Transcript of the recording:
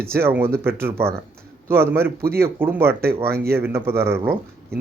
அவங்க வந்து பெற்றிருப்பாங்க. ஸோ அது மாதிரி புதிய குடும்ப அட்டை வாங்கிய விண்ணப்பதாரர்களும்.